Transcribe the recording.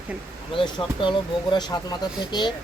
আমাদের শপটা হলো বগুড়া সাতমাথা থেকে।